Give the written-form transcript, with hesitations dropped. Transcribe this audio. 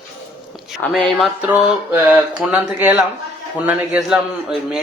আমি এইমাত্র খন্যান থেকে এলাম। খন্যানে গেছিলাম ওই মেয়ে।